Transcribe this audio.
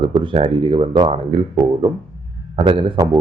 അതിപ്പോൾ ഒരു ശാരീരിക ബന്ധമാണെങ്കിൽ പോലും അതങ്ങനെ.